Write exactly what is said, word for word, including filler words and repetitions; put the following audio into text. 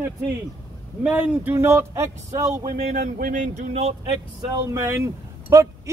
Men do not excel women and women do not excel men, but